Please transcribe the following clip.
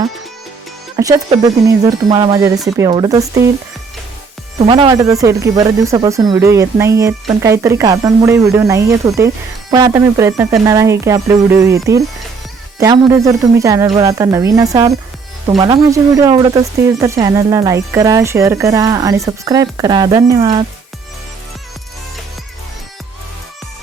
अशाच पद्धतीने जर तुम्हाला माझ्या रेसिपी आवडत असतील, तुम्हाला वाटत असेल की बऱ्याच दिवसापासून व्हिडिओ येत नाही आहेत, पण काहीतरी कारणांमुळे व्हिडिओ नाही येत होते, पण आता मी प्रयत्न करणार आहे की आपले व्हिडिओ येतील. त्यामुळे जर तुम्ही चॅनलवर आता नवीन असाल, तुम्हाला माझे व्हिडिओ आवडत असतील तर चॅनलला लाईक करा, शेअर करा आणि सबस्क्राईब करा. धन्यवाद.